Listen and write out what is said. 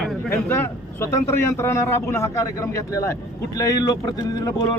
यांचा स्वतंत्र यंत्रणा राबवून हा कार्यक्रम घेतलेला आहे. कुठल्याही लोकप्रतिनिधीला बोलवलं.